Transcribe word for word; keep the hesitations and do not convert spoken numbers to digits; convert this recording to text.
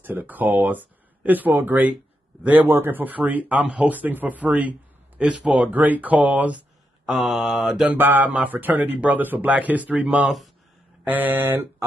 To the cause. It's for a great, they're working for free. I'm hosting for free. It's for a great cause. Uh, done by my fraternity brothers for Black History Month. And